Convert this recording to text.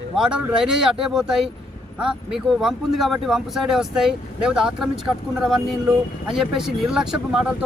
Water drainage అటే పోతాయి, మీకు వంపు ఉంది కాబట్టి వంపు సైడే వస్తాయి, లేకపోతే ఆక్రమించి కట్టుకున్నారు అవన్నీ ఇళ్ళు అని చెప్పేసి నిర్లక్ష్యపు మాటలతో.